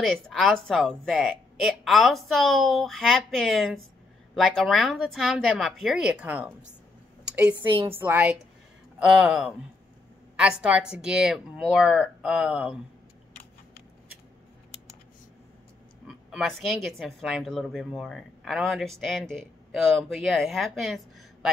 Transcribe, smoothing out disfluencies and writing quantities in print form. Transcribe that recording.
Notice also that it also happens like around the time that my period comes. It seems like I start to get more, my skin gets inflamed a little bit more. I don't understand it. But yeah, it happens like